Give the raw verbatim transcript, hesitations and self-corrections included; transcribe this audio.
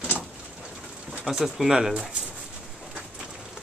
Astea sunt tunelele.